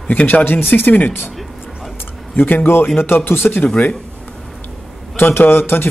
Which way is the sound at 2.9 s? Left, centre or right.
Left.